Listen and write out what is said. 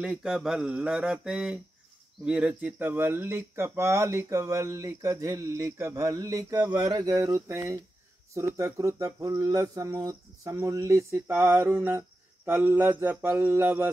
भल्लरते विरचित वल्लिक पालिक वल्लिक झिल्लिक भल्लिक वर्गरुते श्रुतकृत फुल्ल समुल्लिसितारुण तल्लज पल्लव।